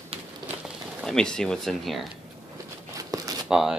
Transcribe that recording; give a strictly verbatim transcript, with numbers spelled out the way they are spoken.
Let me see what's in here. Five.